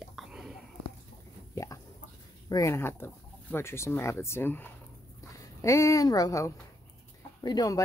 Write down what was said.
Yeah. We're going to have to butcher some rabbits soon. And Rojo. What are you doing, buddy?